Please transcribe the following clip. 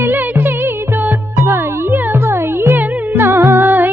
ചെയ്തോർ വയ്യ വയ്യെന്നായി.